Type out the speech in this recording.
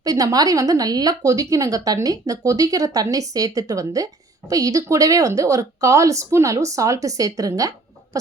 இப்போ இந்த மாதிரி வந்து நல்லா கொதிக்கணுங்க தண்ணி. இந்த கொதிக்கிற தண்ணி சேர்த்துட்டு வந்து இப்போ இது கூடவே வந்து ஒரு 1/4 ஸ்பூன் அளவு சால்ட்டு சேர்த்துருங்க. இப்போ